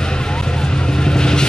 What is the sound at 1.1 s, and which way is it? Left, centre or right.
Vehicle, centre.